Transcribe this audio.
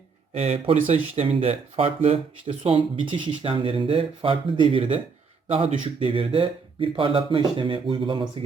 Polisaj işleminde farklı, işte son bitiş işlemlerinde farklı devirde, daha düşük devirde bir parlatma işlemi uygulaması.